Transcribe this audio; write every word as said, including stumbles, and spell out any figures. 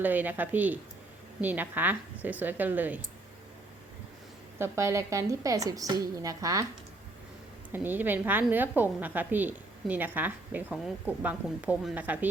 เลยนะคะพี่ นี่นะคะ สวยๆกันเลย ต่อไปรายการที่ แปดสิบสี่ นะคะ อันนี้จะเป็นพระเนื้อผงนะคะพี่นี่นะคะ เป็นของกุบางขุนพรมนะคะพี่